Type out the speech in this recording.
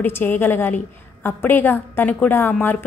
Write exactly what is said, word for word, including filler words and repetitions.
చేయగలగాలి. అప్పుడేగా తను కూడా ఆ మార్పు.